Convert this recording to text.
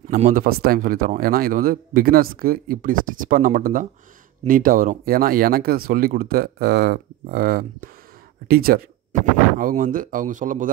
நம்ம வந்து first time சொல்லித்தரோம். ஏன்னா இது வந்து பிகினர்ஸ்க்கு இப்படி ஸ்டிச் பண்ணால் மட்டும்தான் நீட்டாக வரும். ஏன்னா எனக்கு சொல்லி கொடுத்த டீச்சர் அவங்க வந்து அவங்க சொல்லும்போது.